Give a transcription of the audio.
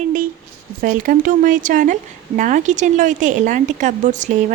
అండి, welcome to my channel. నా కిచెన్లో అయితే ఎలాంటి కప్బోర్డ్స్ లేవు.